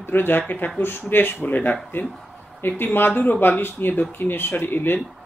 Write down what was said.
যাকে ঠাকুর সুরেশ বলে ডাকতেন, একটি মাদুর ও বালিশ নিয়ে দক্ষিণেশ্বরে এলেন।